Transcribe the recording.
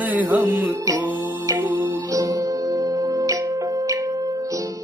हमको।